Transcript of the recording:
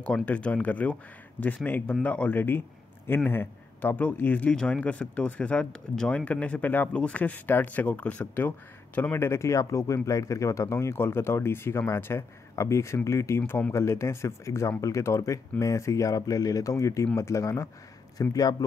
Contest join कर रहे हो जिसमें एक बंदा ऑलरेडी इन है, तो आप लोग ईजिली ज्वाइन कर सकते हो उसके साथ। ज्वाइन करने से पहले आप लोग उसके स्टैट्स चेकआउट कर सकते हो। चलो मैं डायरेक्टली आप लोगों को इम्प्लाइड करके बताता हूँ। ये कोलकाता और डीसी का मैच है। अभी एक simply team form कर लेते हैं, सिर्फ एग्जांपल के तौर पे मैं ऐसे 11 प्लेयर ले लेता हूँ, ये टीम मत लगाना। सिंपली आप लोग।